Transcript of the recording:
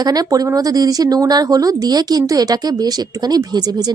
এখানে পরিমাণ মতো দিয়ে দিচ্ছি নুন আর হলুদ, দিয়ে কিন্তু এটাকে বেশ একটুখানি ভেজে ভেজে।